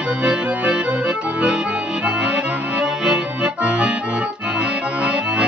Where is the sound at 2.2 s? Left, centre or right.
Right.